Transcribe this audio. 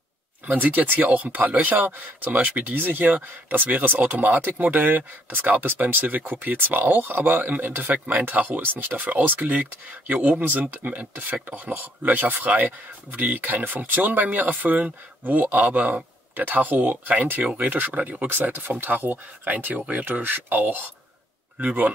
Man sieht jetzt hier auch ein paar Löcher, zum Beispiel diese hier. Das wäre das Automatikmodell. Das gab es beim Civic Coupé zwar auch, aber im Endeffekt mein Tacho ist nicht dafür ausgelegt. Hier oben sind im Endeffekt auch noch Löcher frei, die keine Funktion bei mir erfüllen, wo aber der Tacho rein theoretisch oder die Rückseite vom Tacho rein theoretisch auch Glühbirnen